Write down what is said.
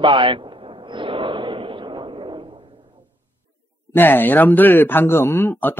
Bye. 네, 여러분들 방금 어떤